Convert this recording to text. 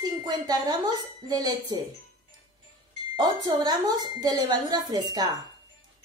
50 gramos de leche, 8 gramos de levadura fresca.